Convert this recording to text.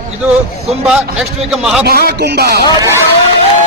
ಇದು ಕುಂಭ, next week ಮಹಾ ಮಹಾಕುಂಭ.